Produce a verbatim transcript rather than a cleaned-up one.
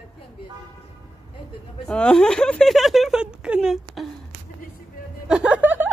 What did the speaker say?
Oh, pinalipad ko na.